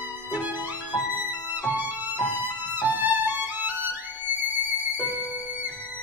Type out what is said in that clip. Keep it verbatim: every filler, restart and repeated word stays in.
(no speech)